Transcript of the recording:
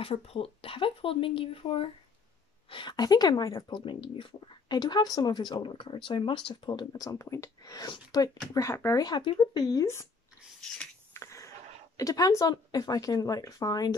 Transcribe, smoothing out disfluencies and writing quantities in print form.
Have I pulled Mingi before? I think I might have pulled Mingi before. I do have some of his older cards, so I must have pulled him at some point. But we're very happy with these. It depends on if I can like find